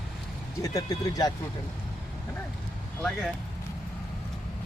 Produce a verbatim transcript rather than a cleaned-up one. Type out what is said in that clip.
J thirty three jack fruit అండి. ఓకేనా? అలాగే.